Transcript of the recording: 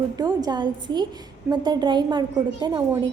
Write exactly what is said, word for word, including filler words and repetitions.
ಬಿಟ್ಟು ಜಾಲಿಸಿ ಮತ್ತು ಡ್ರೈ ಮಾಡಿಕೊಡುತ್ತೆ. ನಾವು ಒಣಗಿ.